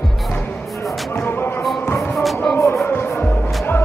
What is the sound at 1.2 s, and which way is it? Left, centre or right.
Basketball bounce, left.